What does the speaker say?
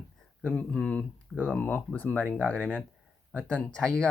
그건 뭐 무슨 말인가 그러면 어떤 자기가.